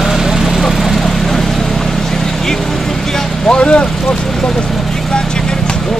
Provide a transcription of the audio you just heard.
Şimdi ilk vururum diye. Bahri, bak şunun bagajına. İlk ben çekerim.